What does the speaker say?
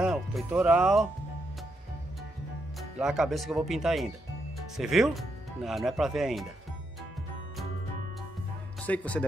O peitoral. Lá a cabeça que eu vou pintar ainda. Você viu? Não, não é pra ver ainda. Sei que você deve